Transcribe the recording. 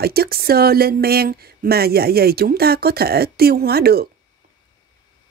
Chất xơ lên men mà dạ dày chúng ta có thể tiêu hóa được.